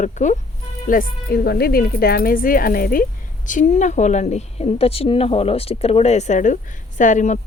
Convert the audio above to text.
Work plus ఇదిగోండి దీనికి డ్యామేజీ అనేది చిన్న హోల్ అండి. ఎంత చిన్న హోలో స్టిక్కర్ కూడా వేసాడు. శారీ మొత్తం.